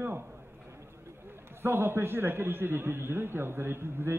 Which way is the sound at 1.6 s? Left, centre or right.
Right.